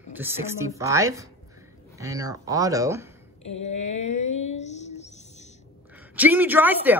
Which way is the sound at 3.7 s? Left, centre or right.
Left.